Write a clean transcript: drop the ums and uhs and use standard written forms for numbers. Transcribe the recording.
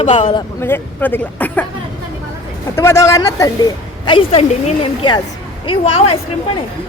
भावाला म्हणजे प्रतीकला, तुम्हा दोघांना थंडी आहे. काहीच थंडी नाही नेमकी आज. मी wow ice cream पण आहे.